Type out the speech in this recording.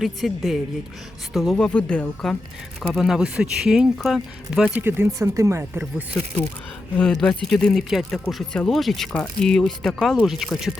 39. Столова виделка. Така вона височенька, 21 см в висоту. 21,5 також оця ложечка. І ось така ложечка.